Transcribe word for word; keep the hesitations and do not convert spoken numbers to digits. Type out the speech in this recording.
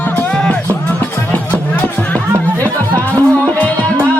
એક તારો રે.